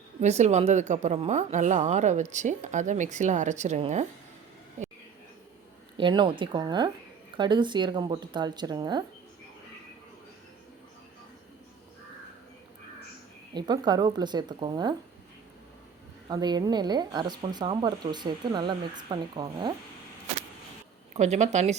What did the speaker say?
Whistle வந்ததுக்கப்புறமா நல்லா ஆற வச்சு அதை மிக்சியில் அரைச்சிருங்க. எண்ணெய் ஊற்றிக்கோங்க. கடுகு சீரகம் போட்டு தாளிச்சிருங்க. இப்போ கருவேப்பிலை சேர்த்துக்கோங்க. அந்த எண்ணெயிலே அரை ஸ்பூன் சாம்பார் தூள் சேர்த்து நல்லா மிக்ஸ் பண்ணிக்கோங்க. கொஞ்சமாக தண்ணி.